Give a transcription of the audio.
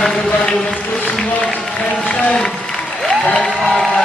Everybody, let's give some love to Ken Chen.